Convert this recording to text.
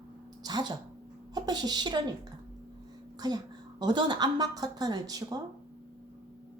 자죠. 햇볕이 싫으니까. 그냥 어두운 암막 커튼을 치고.